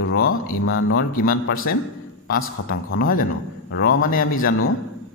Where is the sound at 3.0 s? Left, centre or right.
Left.